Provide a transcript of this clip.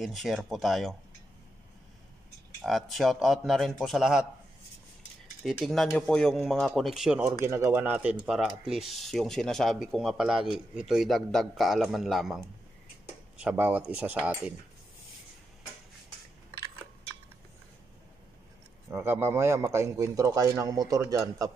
And share po tayo. At shout out na rin po sa lahat. Titingnan nyo po yung mga connection or ginagawa natin para at least yung sinasabi ko nga palagi, ito'y dagdag kaalaman lamang sa bawat isa sa atin. Baka mamaya makaengkwentro kayo ng motor dyan.